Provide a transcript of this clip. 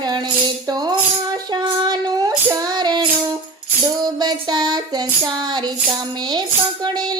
એ તો આશાનું ઝરણું, ડૂબતા સંસારી તમે પકડી.